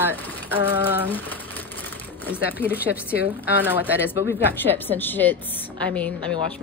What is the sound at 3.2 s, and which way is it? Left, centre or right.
Speech, centre.